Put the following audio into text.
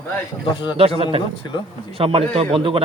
10,000 টাকা মূল্য ছিল। সম্মানিত বন্ধুগণ।